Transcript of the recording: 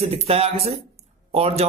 दिखता है आगे से। और जब।